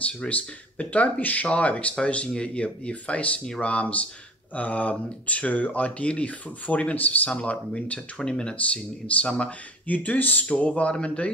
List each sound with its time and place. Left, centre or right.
0.0 s speech: left
8.2 s speech: centre
9.8 s speech: left
10.8 s speech: left